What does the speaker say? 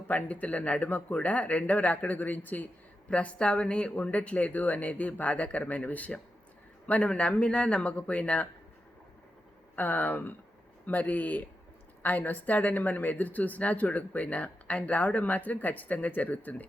పండితుల నడుమ కూడా రెండవ రాకడ గురించి ప్రస్తావనే ఉండట్లేదు అనేది బాధాకరమైన విషయం. మనం నమ్మినా నమ్మకపోయినా, మరి ఆయన వస్తాడని మనం ఎదురు చూసినా చూడకపోయినా ఆయన రావడం మాత్రం ఖచ్చితంగా జరుగుతుంది.